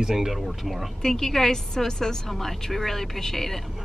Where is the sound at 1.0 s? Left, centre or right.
Centre.